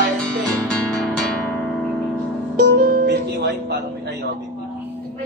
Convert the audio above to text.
BTY, parang may ay, oh, BT.